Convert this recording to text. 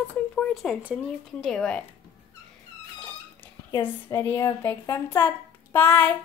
That's important, and you can do it. Give this video a big thumbs up. Bye!